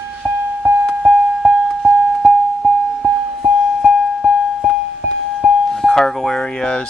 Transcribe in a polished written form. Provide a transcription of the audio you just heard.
The cargo area is